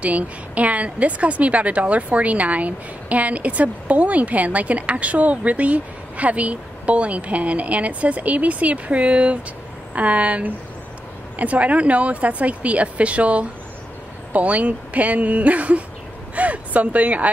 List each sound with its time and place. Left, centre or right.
0.0 s a woman's voice: right